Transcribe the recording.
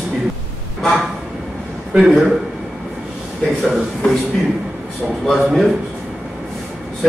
Espírito. Primeiro, tem que saber o que é o espírito, que somos nós mesmos.